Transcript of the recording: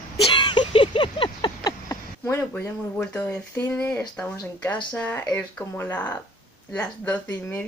Bueno, pues ya hemos vuelto del cine, ya estamos en casa, es como las 12:30.